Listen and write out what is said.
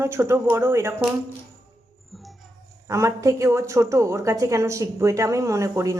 ছোট বড় এরকম, আমার থেকে ও ছোট, ওর কাছে কেন শিখবো, এটা আমি মনে করি না।